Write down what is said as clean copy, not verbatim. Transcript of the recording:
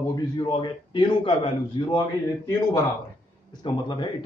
वो भी जीरो आ गया, तीनों का वैल्यू जीरो आ गया, यानी तीनों बराबर है। इसका मतलब है।